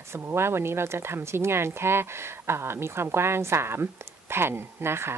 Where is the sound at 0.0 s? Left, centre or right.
Right.